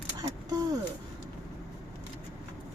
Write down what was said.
พัตเตอร์